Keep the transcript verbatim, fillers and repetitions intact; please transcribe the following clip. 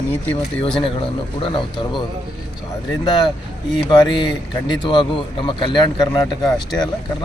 ನೀತಿ ಮತ್ತು ಯೋಜನೆಗಳನ್ನು ಕೂಡ ನಾವು ತರ್ಬೋದು. ಸೊ ಆದ್ದರಿಂದ ಈ ಬಾರಿ ಖಂಡಿತವಾಗೂ ನಮ್ಮ ಕಲ್ಯಾಣ ಕರ್ನಾಟಕ ಅಷ್ಟೇ ಅಲ್ಲ, ಕರ್ನಾಟಕ.